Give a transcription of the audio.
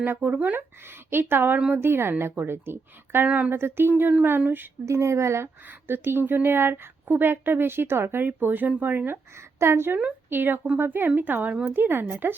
করব না, এই তাওয়ার মধ্যেই রান্না করে দিই। কারণ আমরা তো তিনজন মানুষ দিনের বেলা, তো তিনজনের আর খুব একটা বেশি তরকারির প্রয়োজন পড়ে না, তার জন্য এইরকমভাবে আমি তাওয়ার মধ্যেই রান্নাটা।